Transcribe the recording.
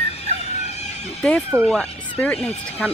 Therefore, spirit needs to come